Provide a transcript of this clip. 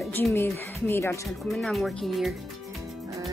ጂም መሄድ አልቻልኩም እና I'm working here.